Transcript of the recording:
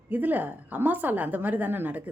இதில் ஹமாஸால் அந்த மாதிரி தானே நடக்குது.